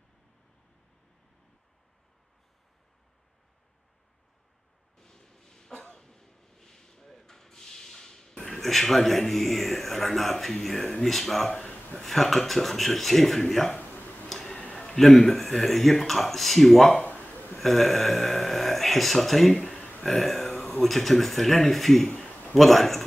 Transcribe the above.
الأشغال يعني رانا في نسبة فقط 95%، لم يبقى سوى حصتين وتتمثلان في وضع.